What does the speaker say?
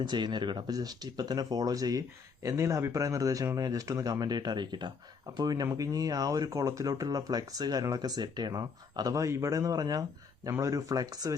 ചെയ്യുന്നതായിരിക്കും. അപ്പോൾ ജസ്റ്റ് ഇപ്പം തന്നെ ഫോളോ ചെയ്യ്. എന്തെങ്കിലും അഭിപ്രായ നിർദ്ദേശങ്ങളുണ്ടെങ്കിൽ ജസ്റ്റ് ഒന്ന് കമന്റ് ആയിട്ട് അറിയിക്കട്ടോ. അപ്പോൾ നമുക്കിനി ആ ഒരു കുളത്തിലോട്ടുള്ള ഫ്ലെക്സ് കാര്യങ്ങളൊക്കെ സെറ്റ് ചെയ്യണം. അഥവാ ഇവിടെ എന്ന് പറഞ്ഞാൽ നമ്മളൊരു ഫ്ലെക്സ്.